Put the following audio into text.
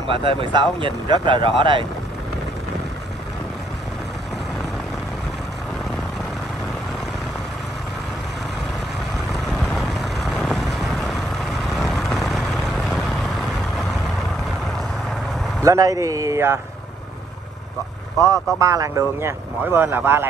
Và T16 nhìn rất là rõ đây. Lên đây thì có ba làn đường nha, mỗi bên là ba làn.